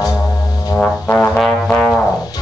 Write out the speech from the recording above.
(no speech)